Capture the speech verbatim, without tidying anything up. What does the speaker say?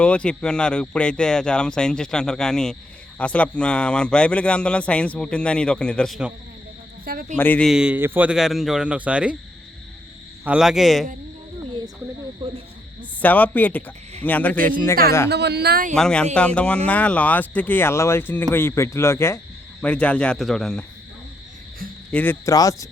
చెప్పి ఉన్నారు. ఇప్పుడైతే చాలామంది సైంటిస్టులు అంటారు, కానీ అసలు మన బైబిల్ గ్రంథంలో సైన్స్ పుట్టిందని ఇది ఒక నిదర్శనం. మరి ఇది ఎఫోద్ గారిని చూడండి ఒకసారి. అలాగే శవపేటిక మీ అందరికి తెలిసిందే కదా. మనం ఎంత అందమన్నా లాస్ట్కి వెళ్ళవలసింది ఇంకో ఈ పెట్టెలోకే. మరి చాలా జాగ్రత్త చూడండి. ఇది త్రాస్.